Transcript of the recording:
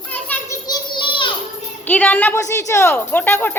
কি রান্না বসিয়েছো? গোটা গোটা।